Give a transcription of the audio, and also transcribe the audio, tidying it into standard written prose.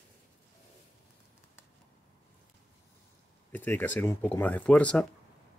Este hay que hacer un poco más de fuerza.